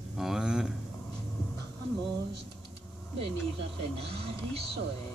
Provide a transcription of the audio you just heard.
A ver. Vamos, venid a cenar, eso es.